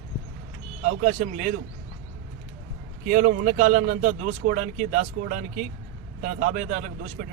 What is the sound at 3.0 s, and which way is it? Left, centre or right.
A man's voice, centre.